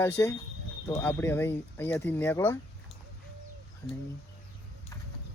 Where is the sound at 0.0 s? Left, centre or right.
Centre.